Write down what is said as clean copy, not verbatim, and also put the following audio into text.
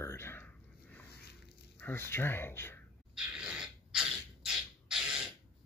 How strange.